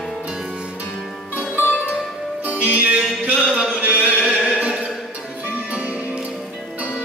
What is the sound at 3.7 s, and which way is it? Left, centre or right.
Chant, right.